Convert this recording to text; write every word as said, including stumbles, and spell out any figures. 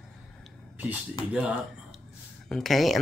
piece that you got. Okay, and